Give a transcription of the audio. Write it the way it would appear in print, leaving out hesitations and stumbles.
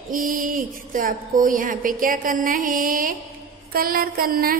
ईख। तो आपको यहाँ पे क्या करना है? कलर करना।